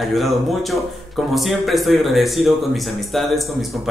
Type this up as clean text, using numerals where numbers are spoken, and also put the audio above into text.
Ayudado mucho. Como siempre estoy agradecido con mis amistades, con mis compañeros.